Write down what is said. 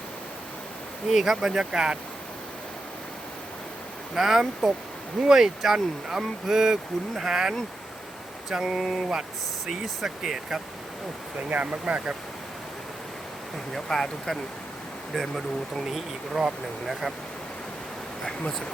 นี่ครับบรรยากาศ น้ำตกห้วยจันทร์อำเภอขุนหาญ จังหวัดศรีสะเกษครับโอ้สวยงามมากๆครับ เดี๋ยวพาทุกท่าน เดินมาดูตรงนี้อีกรอบหนึ่งนะครับ เมื่อสัก